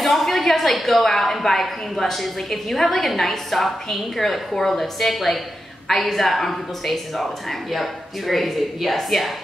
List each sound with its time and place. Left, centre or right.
0.0 s a woman's voice: centre